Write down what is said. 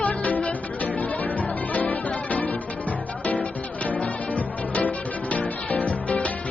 Gördünüz mü?